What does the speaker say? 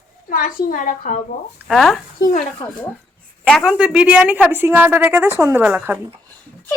মা, সিঙ্গারা খাবো। হ্যাঁ? সিঙ্গারা খাবো। এখন তুই বিরিয়ানি খাবি, সিঙ্গারাটা রেখে দে, সন্ধ্যেবেলা খাবি।